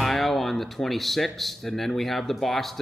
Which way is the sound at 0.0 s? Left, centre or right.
Centre.